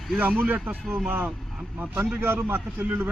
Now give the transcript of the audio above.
ఇది అమూల్య ట్రస్ట్ మా తండ్రి గారు, మా అక్క చెల్లెళ్ళు.